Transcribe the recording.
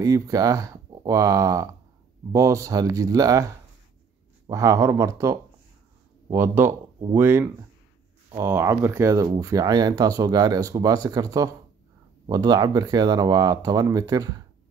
Iibka ah waa boos hal jidle ah. Waxaa hormarto waddo weyn oo cabirkeeda uu fiican yahay, intaasoo gaari isku baasi karto. Wadada cabirkeedana waa 10 mitir.